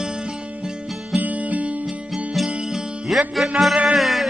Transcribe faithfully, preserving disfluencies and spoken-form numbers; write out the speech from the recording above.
એક નરે.